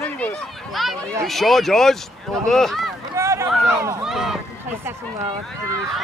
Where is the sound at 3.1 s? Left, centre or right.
Right.